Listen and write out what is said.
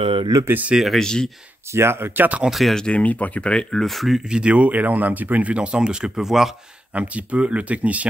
Le PC régie qui a 4 entrées HDMI pour récupérer le flux vidéo. Et là, on a un petit peu une vue d'ensemble de ce que peut voir un petit peu le technicien.